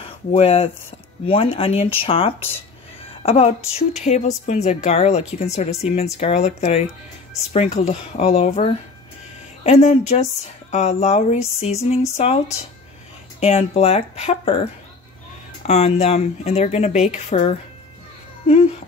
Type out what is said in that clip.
With one onion chopped, about 2 tablespoons of garlic. You can sort of see minced garlic that I sprinkled all over. And then just Lawry's seasoning salt and black pepper on them. And they're going to bake for